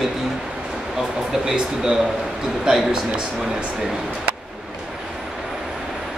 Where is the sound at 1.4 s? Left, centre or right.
Centre.